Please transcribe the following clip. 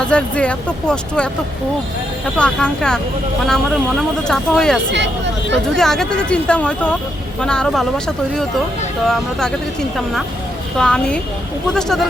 যাক যে এত কষ্ট, এত ক্ষোভ, এত আকাঙ্ক্ষা মানে আমাদের মনের মধ্যে চাপা হয়ে আছে। তো যদি আগে থেকে চিনতাম হয়তো মানে আরও ভালোবাসা তৈরি হতো। তো আমরা তো আগে থেকে চিনতাম না। তো আমি উপদেষ্টাদের।